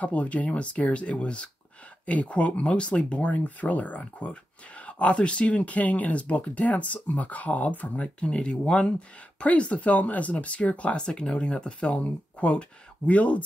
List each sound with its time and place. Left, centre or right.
0.0 s speech: left